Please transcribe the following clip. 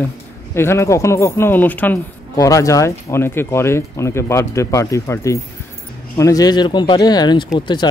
এখানে কখনো কখনো অনুষ্ঠান করা যায়, অনেকে করে, অনেকে বার্থডে পার্টি ফার্টি, মানে যে যেরকম পারে অ্যারেঞ্জ করতে চায়।